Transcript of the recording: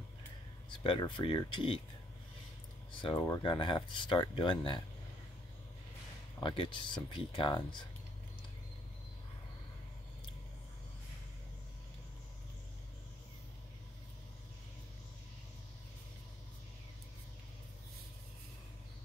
It's better for your teeth. So we're going to have to start doing that. I'll get you some pecans.